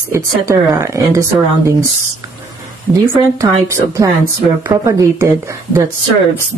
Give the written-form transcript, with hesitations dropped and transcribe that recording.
etc. in the surroundings. Different types of plants were propagated that serves